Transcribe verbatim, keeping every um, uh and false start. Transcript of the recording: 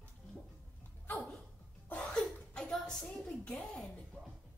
Oh! Oh, I got saved again.